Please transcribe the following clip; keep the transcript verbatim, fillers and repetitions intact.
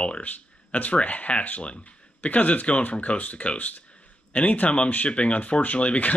That's for a hatchling, because it's going from coast to coast. Anytime I'm shipping, unfortunately, because